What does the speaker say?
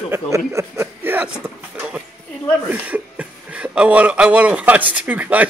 Still filming? Yeah, still filming. Need leverage. I want to watch two guys.